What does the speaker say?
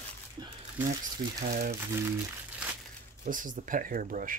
Next we have this is the pet hair brush.